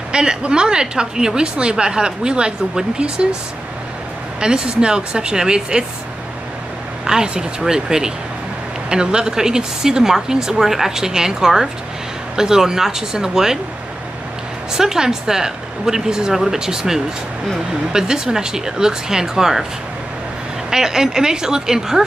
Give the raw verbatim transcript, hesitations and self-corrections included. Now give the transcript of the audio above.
And Mom and I talked, you know, recently about how we like the wooden pieces, and this is no exception. I mean, it's, it's, I think it's really pretty. And I love the color. You can see the markings that were actually hand carved, like little notches in the wood. Sometimes the wooden pieces are a little bit too smooth, Mm-hmm. but this one actually looks hand carved. And it, it makes it look imperfect.